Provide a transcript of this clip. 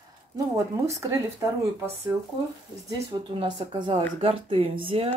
Ну вот, мы вскрыли вторую посылку. Здесь вот у нас оказалась гортензия.